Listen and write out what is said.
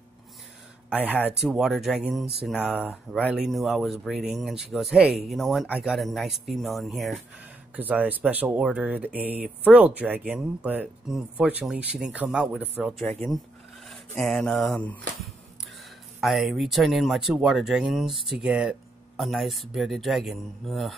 I had two water dragons, and Riley knew I was breeding, and she goes, hey, you know what? I got a nice female in here, because I special ordered a frilled dragon, but unfortunately she didn't come out with a frilled dragon. And I returned in my two water dragons to get a nice bearded dragon.